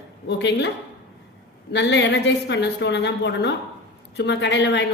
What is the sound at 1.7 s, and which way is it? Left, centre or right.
A woman's voice, left.